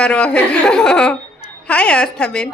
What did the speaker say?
હાય આસ્થાબેન.